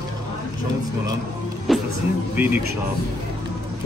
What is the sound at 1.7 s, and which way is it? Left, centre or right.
Music, centre.